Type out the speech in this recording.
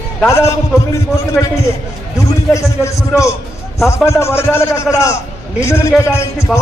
దాదాపు 9 కోట్లు పెట్టి బ్యూటిఫికేషన్ చేసుకుంటూ సబ్బండ వర్గాలకు అక్కడ నిధులు కేటాయించి.